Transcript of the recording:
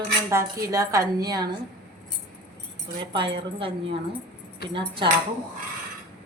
ഒന്നും ഉണ്ടാക്കിയില്ല, കഞ്ഞിയാണ്. കുറേ പയറും കഞ്ഞിയാണ്, പിന്നെ അച്ചാറും.